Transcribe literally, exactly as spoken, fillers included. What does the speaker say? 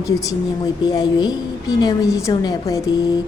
ပြုချီးမြှင့်ငွေပေးအပ်၍ပြည်နယ်ဝန်ကြီးချုပ်နှင့်အဖွဲ့သည်။